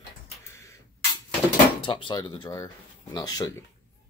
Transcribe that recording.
Top side of the dryer, and I'll show you.